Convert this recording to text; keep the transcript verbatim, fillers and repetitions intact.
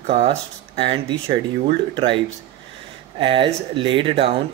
Castes and the Scheduled Tribes as laid down.